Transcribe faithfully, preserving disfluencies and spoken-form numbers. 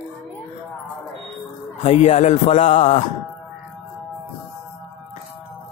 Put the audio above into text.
हय्या अलल फलाह।